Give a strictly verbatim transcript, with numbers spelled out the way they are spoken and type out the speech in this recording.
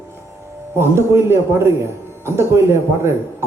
ஓ, அந்த கோயில்லையா பாடுறீங்க, அந்த கோயில்லையா பாடுறேன்.